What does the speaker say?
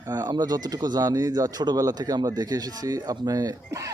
আমরা যতটুকু জানি, যা ছোটবেলা থেকে আমরা দেখে এসেছি, আপনি।